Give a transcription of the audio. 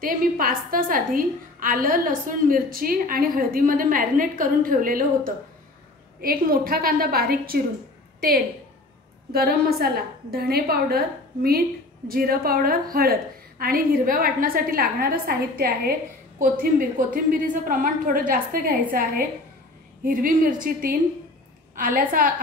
ते मी 5 तास आधी आलं, लसूण, मिरची आणि हळदीमध्ये मॅरिनेट करून ठेवलेलं होतं. एक मोठा कांदा बारीक चिरून, तेल, गरम मसाला, धणे पावडर, मीठ, जिरं पावडर, हळद आणि हिरव्या वाटणासाठी लागणारं साहित्य आहे कोथिंबीर. कोथिंबीरीचं प्रमाण थोडं जास्त घ्यायचं आहे. हिरवी मिरची 3, आल्याचा.